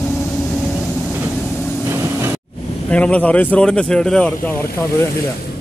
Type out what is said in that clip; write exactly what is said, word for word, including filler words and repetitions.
അങ്ങനെ നമ്മളെ സർവീസ് റോഡിന്റെ സൈഡിലെ വർക്ക് വർക്കാണ് കണ്ടില്ല.